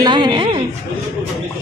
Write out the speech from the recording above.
है।